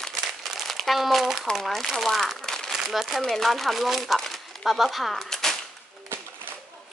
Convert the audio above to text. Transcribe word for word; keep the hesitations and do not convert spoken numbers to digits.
แตงโมของร้านชวา Watermelon ทำร่วมกับปาปาพา